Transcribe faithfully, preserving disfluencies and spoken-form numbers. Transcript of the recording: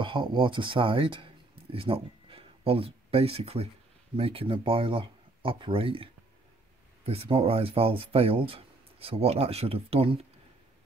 The hot water side is not, well, it's basically making the boiler operate. This motorised valve failed, so what that should have done